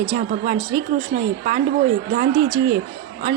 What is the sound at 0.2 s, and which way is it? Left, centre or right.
Speech, right.